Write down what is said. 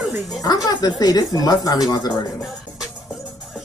I'm about to say this must not be going to the radio.